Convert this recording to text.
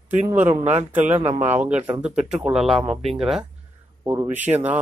பின்வரும் நாட்களில் நம்ம அவங்ககிட்ட இருந்து பெற்றுக்கொள்ளலாம் அப்படிங்கிற ஒரு விஷயந்தான்.